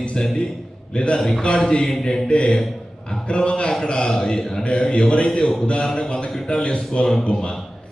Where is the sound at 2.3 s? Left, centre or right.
Left.